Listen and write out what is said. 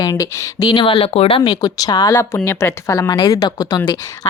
దీనివల్ల కూడా మీకు చాలా పుణ్య ప్రతిఫలం అనేది దక్కుతుంది.